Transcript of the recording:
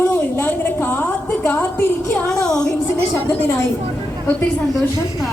എല്ലാവരും ഇങ്ങനെ കാത്തിരിക്കുകയാണോ വിൻസിന്റെ ശബ്ദത്തിനായി? ഒത്തിരി സന്തോഷം.